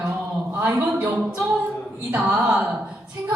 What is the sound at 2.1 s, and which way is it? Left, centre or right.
Speech, centre.